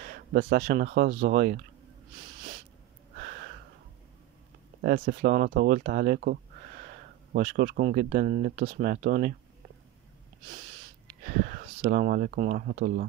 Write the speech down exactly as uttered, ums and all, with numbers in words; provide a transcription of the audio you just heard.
بس عشان أخوها الصغير. آسف لو أنا طولت عليكم، وأشكركم جدا إن انتوا سمعتوني. السلام عليكم ورحمة الله.